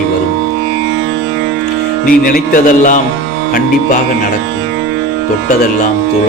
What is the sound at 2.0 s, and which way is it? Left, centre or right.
Speech, left.